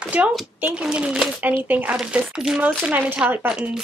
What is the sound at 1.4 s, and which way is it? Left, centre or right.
Speech, right.